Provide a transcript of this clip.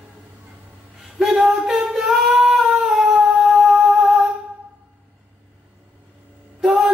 Mi dog dem done. Done.